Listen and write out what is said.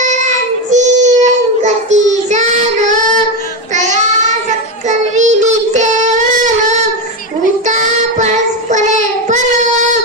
व्यंकटी जाण, तया सकल विनीते वान, भूता परस्परे पर.